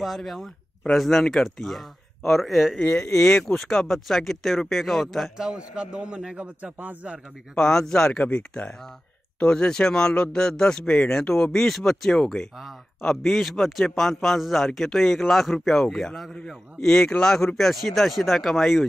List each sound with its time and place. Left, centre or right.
0.0 s a man's voice: centre
2.9 s speech: left
3.2 s a man's voice: centre
5.4 s a man's voice: centre
7.5 s a man's voice: centre